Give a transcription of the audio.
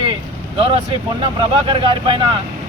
గౌరవ శ్రీ పొన్నం ప్రభాకర్ గారి పైన.